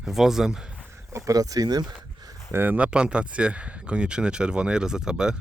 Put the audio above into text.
Wozem operacyjnym na plantację koniczyny czerwonej Rozeta B.